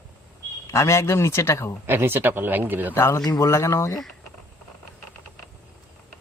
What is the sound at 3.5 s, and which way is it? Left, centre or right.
Speech, left.